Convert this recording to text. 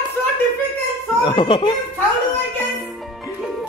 So difficult, so many gifts. How do I guess?